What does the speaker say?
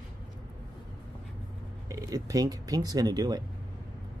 Pink's going to do it.